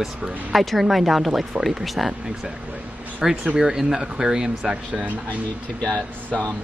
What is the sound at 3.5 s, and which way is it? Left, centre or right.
Speech, centre.